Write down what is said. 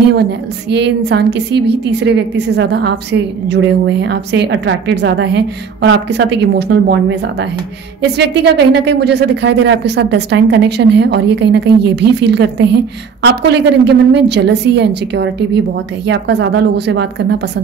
Anyone else. ये इंसान किसी भी तीसरे व्यक्ति से ज़्यादा आपसे जुड़े हुए हैं, आपसे अट्रैक्टेड ज़्यादा हैं और आपके साथ एक इमोशनल बॉन्ड में ज़्यादा है। इस व्यक्ति का कहीं ना कहीं मुझे ऐसा दिखाई दे रहा है आपके साथ डेस्टाइन कनेक्शन है और ये कहीं ना कहीं ये भी फील करते हैं आपको लेकर इनके मन में जेलसी या इनसिक्योरिटी भी बहुत है। ये आपका ज़्यादा लोगों से बात करना पसंद